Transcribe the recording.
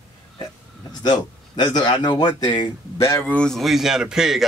That's dope. That's dope. I know one thing. Baton Rouge, Louisiana, period, got